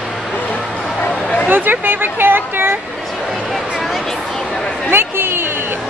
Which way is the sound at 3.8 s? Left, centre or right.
Centre.